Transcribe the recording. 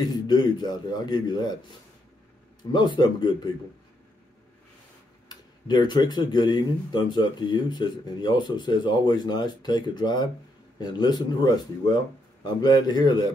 Dudes out there, I'll give you that. Most of them good people. Dear Trixa, good evening. Thumbs up to you. Says, and he also says, always nice to take a drive and listen to Rusty. Well, I'm glad to hear that,